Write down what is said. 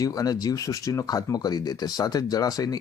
જીવ અને જીવસૃષ્ટિનો ખાત્મો કરી દે છે. સાથે જ જળાશયની